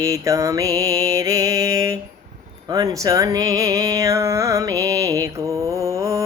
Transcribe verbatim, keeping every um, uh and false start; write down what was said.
તમે રે હંસને અમે કો.